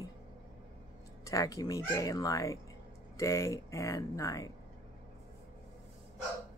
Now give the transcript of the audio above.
Attacking me day and night, day and night.